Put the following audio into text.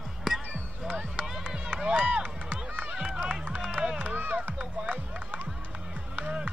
That's the way.